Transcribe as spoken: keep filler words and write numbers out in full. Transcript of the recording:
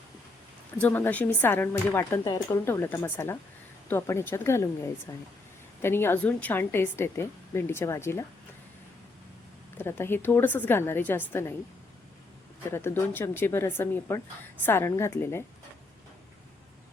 जो मगाशी मी सारण म्हणजे वाटण तयार करून ठेवला होता मसाला, तो आपण ह्याच्यात घालून घ्यायचा आहे. त्यांनी अजून छान टेस्ट येते भेंडीच्या भाजीला. तर आता हे थोडंसंच घालणार आहे, जास्त नाही. तर आता दोन चमचेभर असं मी आपण सारण घातलेलं आहे.